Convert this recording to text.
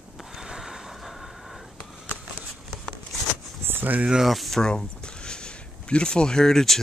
Signing off from beautiful Heritage